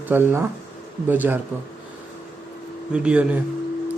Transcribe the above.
તલના બજાર પર. વિડીયોને.